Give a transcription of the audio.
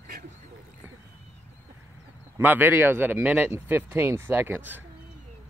My video's at a minute and 15 seconds.